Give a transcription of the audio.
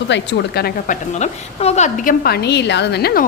തയ്ച്ചു കൊടുക്കാനൊക്കെ പറ്റുന്നതും നമുക്ക് അധികം പണിയില്ലാതെ തന്നെ.